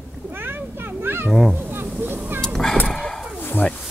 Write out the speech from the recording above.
うん。うまい。